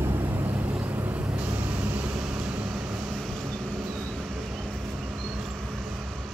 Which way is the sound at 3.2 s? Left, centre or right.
Centre.